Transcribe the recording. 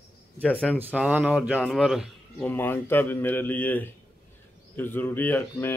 जैसे इंसान और जानवर वो मांगता भी मेरे लिए जो ज़रूरी आइटमें।